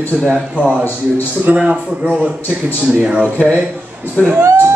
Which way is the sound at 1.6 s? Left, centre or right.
Right.